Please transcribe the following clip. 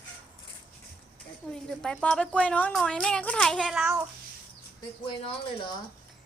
วิ่งไปปอไปกล้วยน้องหน่อย ไม่งั้นก็ถ่ายแทนเรา ไปกลวยน้องเลยเหรอ?